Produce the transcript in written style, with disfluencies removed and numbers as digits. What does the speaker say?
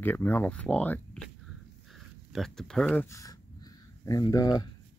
Get me on a flight back to Perth, and